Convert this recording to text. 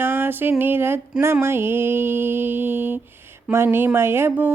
నాశిని రత్నమయీ మణిమయ.